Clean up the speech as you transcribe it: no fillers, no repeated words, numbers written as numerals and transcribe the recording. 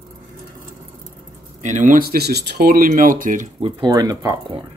And then once this is totally melted, we pour in the popcorn.